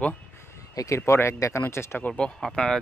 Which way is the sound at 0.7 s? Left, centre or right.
Left.